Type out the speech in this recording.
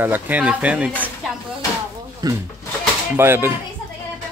A la Kenny Phoenix. Vaya, pues.